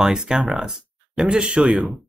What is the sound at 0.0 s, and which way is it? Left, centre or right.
Speech, centre.